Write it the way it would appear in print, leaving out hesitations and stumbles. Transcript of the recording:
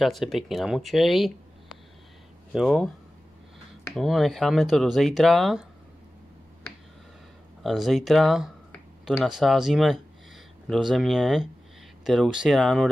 Ať se pěkně namočej. Jo. No a necháme to do zítra. A zítra to nasázíme do země, kterou si ráno.